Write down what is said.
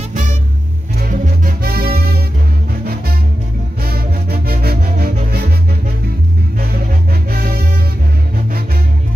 (no speech)